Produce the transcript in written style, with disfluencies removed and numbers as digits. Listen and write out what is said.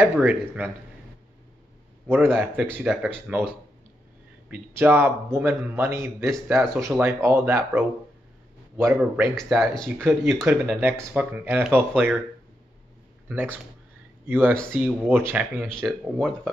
Whatever it is, man. Whatever that affects you, that affects you the most. Be job, woman, money, this, that, social life, all that, bro. Whatever rank status, you could have been the next fucking NFL player, the next UFC World Championship, or what the fuck.